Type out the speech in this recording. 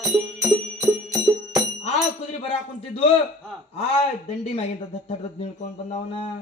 ಆ ಕುದುರೆ ಬರಾಕ್ ಕುಂತಿದ್ವು. ಆ ದಂಡಿ ಮ್ಯಾಗಿಂದ ತಟ್ ನಿಳ್ಕೊಂಡ್ ಬಂದವನ.